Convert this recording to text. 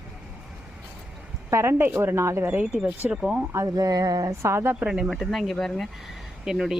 பிரண்டை ஒரு 4 வெரைட்டி வச்சுருக்கோம். அதில் சாதா பிரண்டை மட்டும்தான் இங்கே பாருங்கள். என்னுடைய